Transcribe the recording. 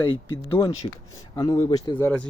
Цей піддончик. А ну, вибачте, зараз.